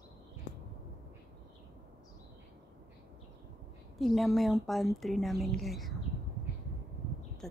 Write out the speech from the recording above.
Tingnan mo yung palm tree namin, guys.